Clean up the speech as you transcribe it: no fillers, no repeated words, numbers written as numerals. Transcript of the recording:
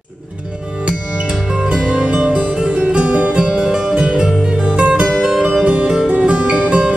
(no speech)